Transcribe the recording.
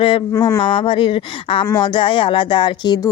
মামা বাড়ির মজাই আলাদা আর কি।